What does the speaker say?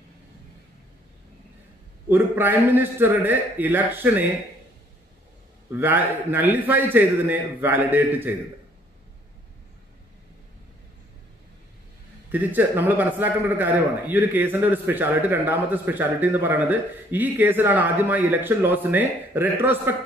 ഒരു prime മിനിസ്റ്ററുടെ ഇലക്ഷനെ nullify ചെയ്തതിനെ validate ചെയ്തത്. തിരിച്ച് നമ്മൾ മനസ്സിലാക്കേണ്ട ഒരു കാര്യമാണ്, ഈ ഒരു കേസിന്റെ ഒരു സ്പെഷ്യാലിറ്റി, രണ്ടാമത്തെ സ്പെഷ്യാലിറ്റി എന്ന് പറയുന്നത്, ഈ കേസിലാണ് ആദ്യമായി ഇലക്ഷൻ ലോസിനെ റെട്രോസ്പെക്ട്.